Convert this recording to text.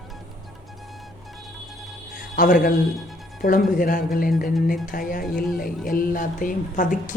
அவர்கள் புலம்புகிறார்கள் என்று நினைத்தாயா? இல்லை, எல்லாத்தையும் பதுக்கி.